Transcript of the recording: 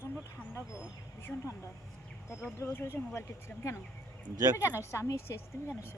প্রচণ্ড ঠান্ডা গো, ভীষণ ঠান্ডা। তাই রোদ্রে বসে বসে মোবাইল টিপছিলাম। কেন তুমি কেন এসছো? আমি এসেছি, তুমি কেন এসছো?